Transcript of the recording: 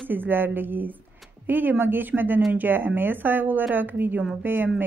Sizlerleyiz. Videoma geçmeden önce emeğe saygı olarak videomu beğenmeyi,